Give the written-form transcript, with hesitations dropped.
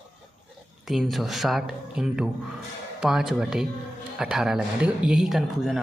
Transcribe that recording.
360 into 5/18 लगाएं। देखो यही कन्फ्यूजन।